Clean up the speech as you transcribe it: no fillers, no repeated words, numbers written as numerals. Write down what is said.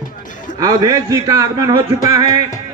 अवधेश जी का आगमन हो चुका है।